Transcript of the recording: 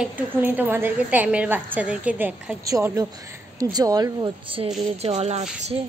একটুখানি তোমাদেরকে ট্যামের বাচ্চাদেরকে দেখাই, চলো। জল হচ্ছে, এদিকে জল আছে।